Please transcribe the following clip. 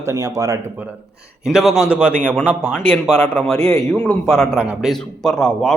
தனியாக பாராட்டு போகிறார். இந்த பக்கம் வந்து பார்த்தீங்க அப்படின்னா பாண்டியன் பாராட்டுற மாதிரியே இவங்களும் பாராட்டுறாங்க. அப்படியே சூப்பரா வா.